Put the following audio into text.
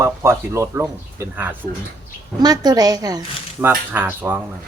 ว่าพอสิลดลงเป็น50 มักตัวใดค่ะ มัก52นั่น